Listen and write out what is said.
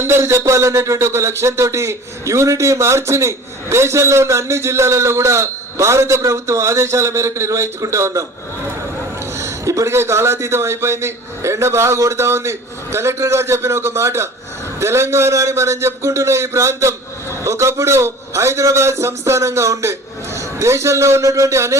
అందరూ చెప్పాలనేటువంటి ఒక లక్ష్యంతో యూనిటీ మార్చిని దేశంలో ఉన్న అన్ని జిల్లాలలో కూడా భారత ప్రభుత్వం ఆదేశాల మేరకు నిర్వహించుకుంటా ఉన్నాం. ఇప్పటికే కాలాతీతం అయిపోయింది, ఎండ బాగా కొడుతా ఉంది. కలెక్టర్ గారు చెప్పిన ఒక మాట, తెలంగాణ అని మనం చెప్పుకుంటున్న ఈ ప్రాంతం ఒకప్పుడు హైదరాబాద్ సంస్థానంగా ఉండే. దేశంలో ఉన్నటువంటి అనేక